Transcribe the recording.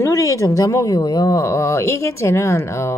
누리 종자목이고요. 이 개체는